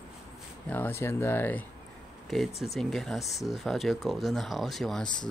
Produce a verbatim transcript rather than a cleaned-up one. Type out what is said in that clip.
然后现在给纸巾给它撕，发觉狗真的好喜欢撕。